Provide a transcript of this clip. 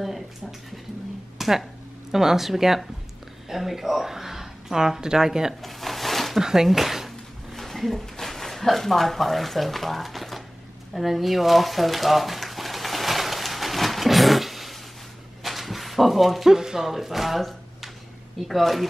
Except 50 million. Right. And what else did we get? And we got. Or did I get? I think. That's my pile so far. And then you also got 4 Chocolate bars. You got your